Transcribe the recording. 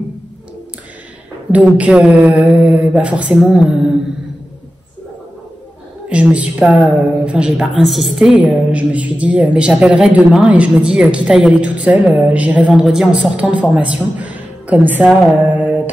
Donc, bah forcément, je me suis pas, enfin, j'ai pas insisté. Je me suis dit, mais j'appellerai demain et je me dis, quitte à y aller toute seule, j'irai vendredi en sortant de formation. Comme ça,